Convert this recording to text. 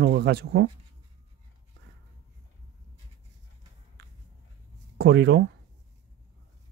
가지고 고리로.